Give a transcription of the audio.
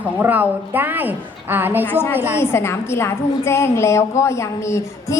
ของเราได้ ในช่วงเวลาที่สนามกีฬาทุ่งแจ้งแล้วก็ยังมีที่